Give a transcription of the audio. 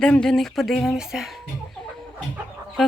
Йдемо до них подивимося.